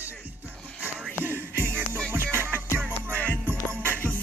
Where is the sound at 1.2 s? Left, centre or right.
Right.